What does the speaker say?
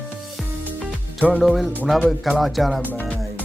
டொரண்டோவில் உணவு கலாச்சாரம்.